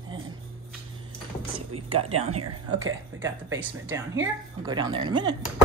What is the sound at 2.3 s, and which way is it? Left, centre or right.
Speech, right.